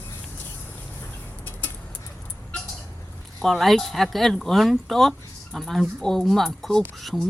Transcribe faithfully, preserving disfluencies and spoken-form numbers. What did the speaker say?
কলাই শাকের ঘন্ট আমার বৌমা খুব সুন্দর।